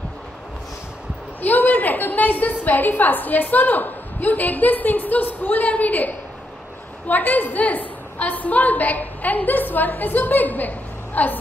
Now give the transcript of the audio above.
You will recognize this very fast, yes or no? You take these things to school every day. What is this? A small bag, and this one is a big bag. A